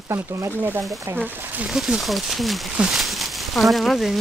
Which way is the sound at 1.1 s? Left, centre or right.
Centre.